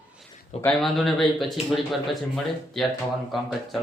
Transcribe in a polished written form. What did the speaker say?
તો કાંઈ વાંધો નહીં ભાઈ, પછી થોડીક વાર પછી મળે, તૈયાર થવાનું કામકાજ ચાલુ.